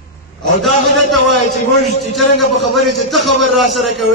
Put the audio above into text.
او دا هغه درته وایي چې موږ چې څرنګه په خبرې چې ته خبر را سره کوې.